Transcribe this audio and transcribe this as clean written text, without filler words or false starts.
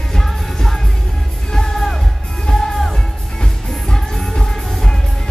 Down and drop it low, low. 'Cause I just wanna.